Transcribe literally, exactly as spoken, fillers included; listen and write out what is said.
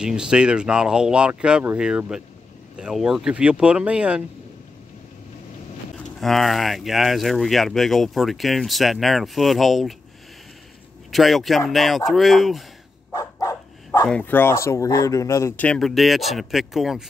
You can see there's not a whole lot of cover here, but they'll work if you'll put them in. All right, guys, here we got a big old pretty coon sitting there in a foothold. Trail coming down through. Going across over here to another timber ditch and a pick corn.